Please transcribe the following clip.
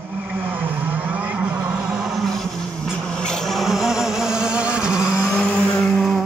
(no speech)